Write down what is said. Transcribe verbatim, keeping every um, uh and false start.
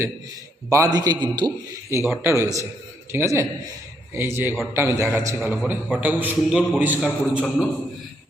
বাঁ দিকে কিন্তু এই ঘরটা রয়েছে, ঠিক আছে? এই যে ঘরটা আমি দেখাচ্ছি ভালো করে। ঘরটা খুব সুন্দর, পরিষ্কার পরিচ্ছন্ন।